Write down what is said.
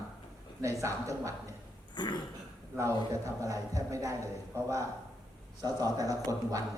ใน3จังหวัดเนี่ย เราจะทำอะไรแทบไม่ได้เลย เพราะว่าสสแต่ละคนวัน